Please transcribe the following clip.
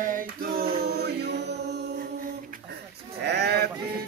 To you. Happy.